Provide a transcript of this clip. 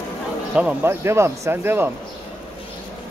Tamam, bak devam. Sen devam.